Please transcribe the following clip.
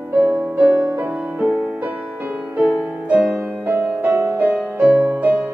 (no speech)